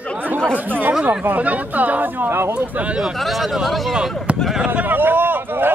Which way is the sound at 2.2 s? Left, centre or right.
Right.